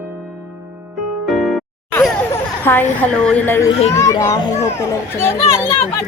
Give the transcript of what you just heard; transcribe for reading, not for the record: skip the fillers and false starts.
Hi, hello, ಎಲ್ಲರೂ ಹೇಗಿದ್ದೀರಾ? I hope ಎಲ್ಲರೂ ಚೆನ್ನಾಗಿದ್ದೀರಾ ಅನ್ಕೊಳ್ತೀನಿ.